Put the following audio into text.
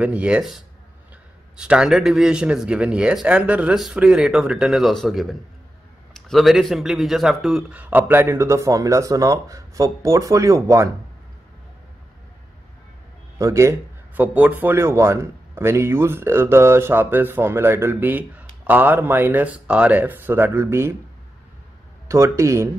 Yes. Standard deviation is given, yes, and the risk-free rate of return is also given. So very simply, we just have to apply it into the formula. So now for portfolio 1, okay, for portfolio 1, when you use the Sharpe's formula, it will be R minus RF. So that will be 13.